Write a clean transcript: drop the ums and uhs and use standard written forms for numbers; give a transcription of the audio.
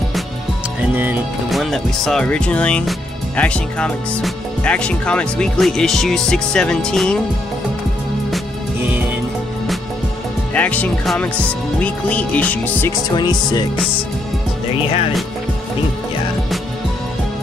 And then the one that we saw originally, Action Comics Weekly issue 617, and Action Comics Weekly issue 626. So there you have it. I think, yeah.